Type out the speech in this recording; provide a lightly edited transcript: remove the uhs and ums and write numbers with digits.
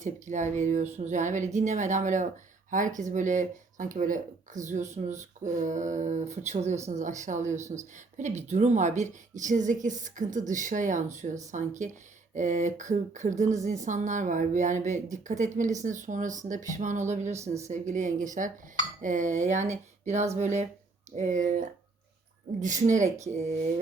Tepkiler veriyorsunuz. Yani böyle dinlemeden böyle herkesi böyle sanki böyle kızıyorsunuz, fırçalıyorsunuz, aşağılıyorsunuz. Böyle bir durum var. Bir içinizdeki sıkıntı dışa yansıyor sanki. Kırdığınız insanlar var. Yani bir dikkat etmelisiniz. Sonrasında pişman olabilirsiniz sevgili yengeçler. Yani biraz böyle düşünerek.